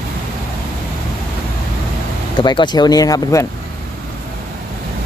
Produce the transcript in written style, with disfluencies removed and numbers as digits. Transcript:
ต่อไปก็เชลนี้นะครับเพื่อนๆ